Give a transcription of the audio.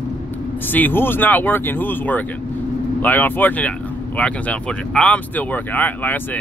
See who's not working, who's working. Like, unfortunately, well, I can say unfortunately, I'm still working. All right, like I said,